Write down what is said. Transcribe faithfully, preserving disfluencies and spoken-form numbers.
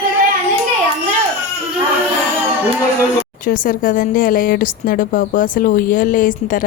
చూసారు కదండి ఎలా ఏడుస్తున్నాడు బాబు. అసలు ఉయ్యాలు వేసిన తర్వాత.